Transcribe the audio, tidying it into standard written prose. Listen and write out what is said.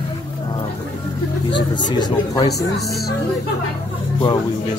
These are the seasonal prices. Well, we